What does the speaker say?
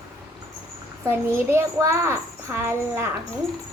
ส่วนนี้เรียกว่าพานหลัง